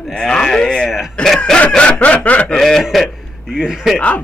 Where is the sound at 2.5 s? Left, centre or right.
Centre.